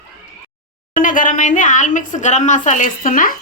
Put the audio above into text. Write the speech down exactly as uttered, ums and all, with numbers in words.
నూనె గరం అయింది. All mix garam masala వేస్తున్నా.